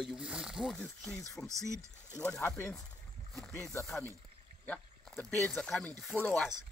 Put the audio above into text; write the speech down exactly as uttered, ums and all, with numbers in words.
We, we grow these trees from seed, and what happens? The birds are coming. Yeah, the birds are coming to follow us.